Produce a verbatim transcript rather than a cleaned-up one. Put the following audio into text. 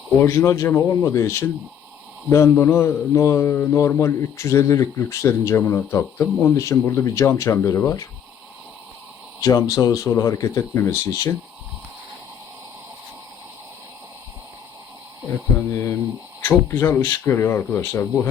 Orijinal camı olmadığı için ben bunu no- normal üç yüz ellilik lükslerin camını taktım. Onun için burada bir cam çemberi var. Cam sağa sola hareket etmemesi için. Efendim, çok güzel ışık veriyor arkadaşlar. Bu.